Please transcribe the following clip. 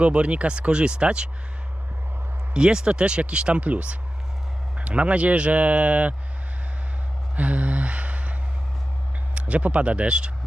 Obornika skorzystać. Jest to też jakiś tam plus. Mam nadzieję, że popada deszcz.